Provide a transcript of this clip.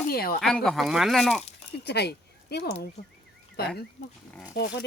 เหี่ยวอ่ะ อันก็ของมันนะเนาะ ใช่ นี่ของปัน พอก็